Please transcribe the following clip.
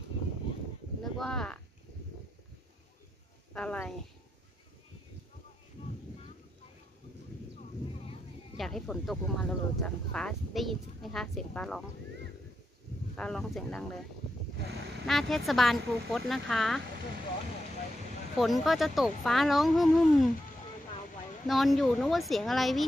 นึกว่า อะไร อยากให้ฝนตกลงมาเร็วๆจังฟ้าได้ยินไหมคะเสียงฟ้าร้อง ฟ้าร้องเสียงดังเลย หน้าเทศบาลคูคตนะคะ ฝนก็จะตกฟ้าร้องหึ่มๆนอนอยู่นึกว่าเสียงอะไรวิ่ง